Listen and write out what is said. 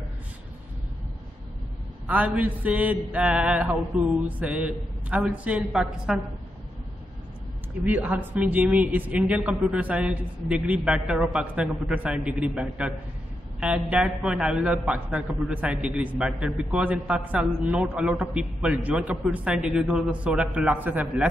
I will say how to say, I will say in Pakistan, if you ask me, Jimmy, is Indian computer science degree better or Pakistan computer science degree better? At that point, I will say Pakistan computer science degree is better, because in Pakistan, not a lot of people join computer science degree, so the classes have less.